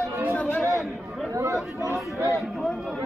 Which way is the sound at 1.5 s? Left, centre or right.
Left.